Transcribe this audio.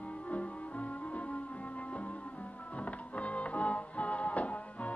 (no speech)